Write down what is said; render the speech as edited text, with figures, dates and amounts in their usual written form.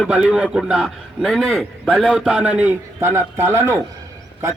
బలి ఇవ్వకుండా నేనే బలి అవుతానని తన తలను.